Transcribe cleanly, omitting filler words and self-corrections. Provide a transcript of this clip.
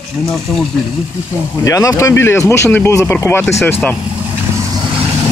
Не на автомобілі, ви в слідчому порядку. Я на автомобілі, я змушений був запаркуватися ось там.